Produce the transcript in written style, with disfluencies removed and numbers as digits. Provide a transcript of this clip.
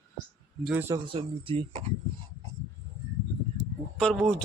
જોઈ શકો છો દૂધી ઉપર બહુ.